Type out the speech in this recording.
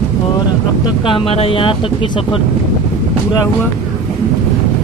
और अब तक का हमारा यहाँ तक की सफ़र पूरा हुआ।